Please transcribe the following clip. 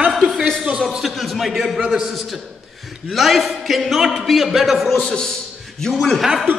Have to face those obstacles, my dear brother, sister. Life cannot be a bed of roses. You will have to